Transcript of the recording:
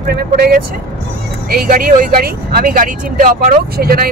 প্রেমে পড়ে গেছে, এই গাড়ি ওই গাড়ি। আমি গাড়ি চিনতে অপারগ, সেই জন্য আমি।